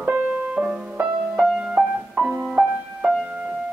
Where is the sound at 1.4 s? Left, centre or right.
Centre.